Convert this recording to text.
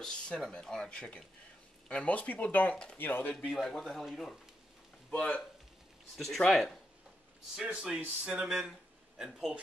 Cinnamon on a chicken. And most people don't, you know, they'd be like, what the hell are you doing? But just try it. Seriously, cinnamon and poultry.